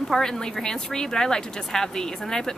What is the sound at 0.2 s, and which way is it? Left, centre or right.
A woman's voice, centre.